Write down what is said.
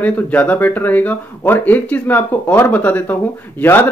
तो ज्यादा बेटर रहेगा। और एक चीज मैं आपको और बता देता हूं, याद।